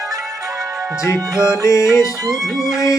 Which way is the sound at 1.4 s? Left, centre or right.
Left.